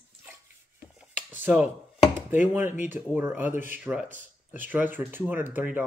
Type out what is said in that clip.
So they wanted me to order other struts. The struts were $230.